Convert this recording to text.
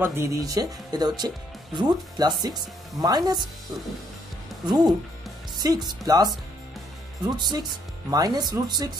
দিয়ে দিয়েছে, এটা হচ্ছে root plus six minus root six plus root six minus root six।